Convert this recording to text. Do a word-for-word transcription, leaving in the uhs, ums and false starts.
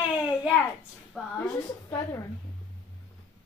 Hey, that's fun. There's just a feather in here.